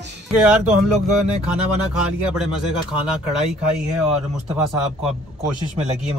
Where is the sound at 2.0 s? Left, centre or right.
Centre.